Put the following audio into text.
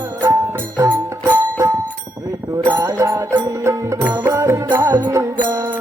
विठुरायाची नवरी झाली ग.